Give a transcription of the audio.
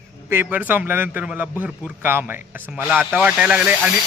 Paper संपल्यानंतर मला भरपूर काम आहे असं मला आता वाटायला लागलंय आणि.